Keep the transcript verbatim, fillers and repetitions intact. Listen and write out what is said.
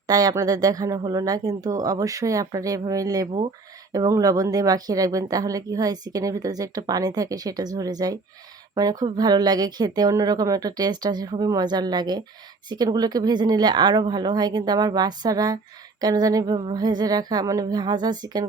তাই আপনাদের দেখানো হলো না। কিন্তু অবশ্যই আপনারা এভাবে লেবু এবং লবণ দিয়ে মাখিয়ে রাখবেন, তাহলে কি হয়, চিকেনের ভিতরে যে একটা পানি থাকে সেটা ঝরে যায়। মানে খুব ভালো লাগে খেতে, অন্যরকম একটা টেস্ট আসে, খুবই মজার লাগে। চিকেনগুলোকে ভেজে নিলে আরও ভালো হয়, কিন্তু আমার বাচ্চারা কেন জানি ভেজে রাখা মানে ভাজা চিকেন।